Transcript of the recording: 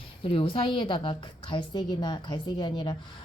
그리고 요 사이에다가 그 갈색이나 갈색이 아니라.